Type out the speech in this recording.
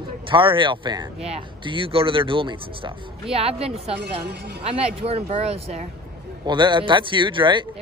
Tar Heel fan. Yeah. Do you go to their dual meets and stuff? Yeah, I've been to some of them. I met Jordan Burroughs there. Well, that's huge, right?